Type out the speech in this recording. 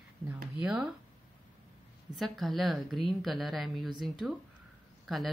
Now here is a color, green color I am using to color.